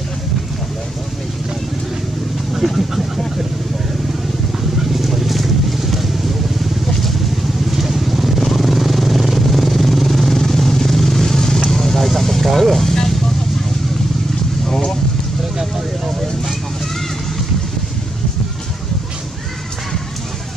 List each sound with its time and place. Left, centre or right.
2.5 s vehicle: centre
4.9 s vehicle: centre
7.7 s vehicle: centre
11.7 s vehicle: centre
14.7 s a sound: centre